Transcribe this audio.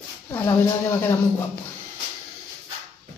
A la verdad que va a quedar muy guapo.